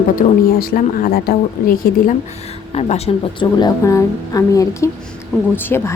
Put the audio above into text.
পত্র নিয়ে আসলাম, আদাটাও রেখে দিলাম। আর বাসনপত্রগুলো এখন আমি আর কি গুছিয়ে।